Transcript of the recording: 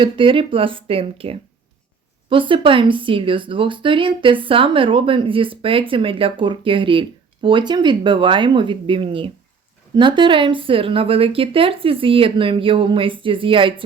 4 пластинки. Посипаємо сіллю з двох сторін, те саме робимо зі спеціями для курки гриль. Потім відбиваємо відбивні. Натираємо сир на великій терці, з'єднуємо його в мисці з яйцями.